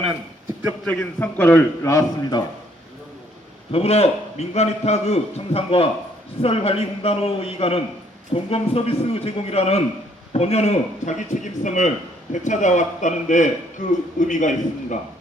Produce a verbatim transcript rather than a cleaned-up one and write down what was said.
직접적인 성과를 낳았습니다. 더불어 민간위탁의 청산과 시설관리공단의 이관은 공공서비스 제공이라는 본연의 자기 책임성을 되찾아왔다는 데 그 의미가 있습니다.